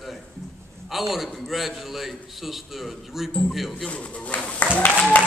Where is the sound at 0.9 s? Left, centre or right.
Centre.